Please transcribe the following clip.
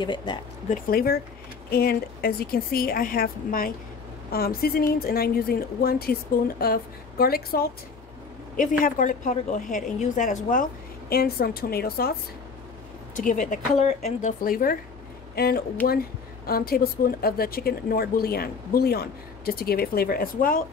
Give it that good flavor. And as you can see, I have my seasonings, and I'm using 1 teaspoon of garlic salt. If you have garlic powder, go ahead and use that as well. And some tomato sauce to give it the color and the flavor. And 1 tablespoon of the chicken Knorr bouillon, just to give it flavor as well.